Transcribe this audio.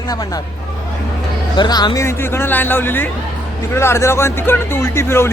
नाही पडणार, कारण आम्ही यांची इकडनं लाईन लावलेली, तिकडे अर्ध्या लोकांनी तिकडनं ती उलटी फिरवली.